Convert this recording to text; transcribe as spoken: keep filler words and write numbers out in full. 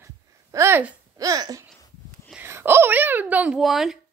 Hey, uh. Oh, yeah, number one.